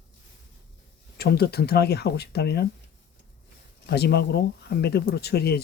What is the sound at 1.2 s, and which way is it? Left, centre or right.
Speech, left.